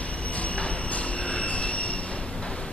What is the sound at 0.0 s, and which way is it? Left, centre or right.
Train, left.